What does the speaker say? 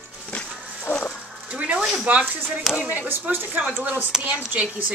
Do we know where the boxes that it came in? It was supposed to come with the little stands, Jakey, so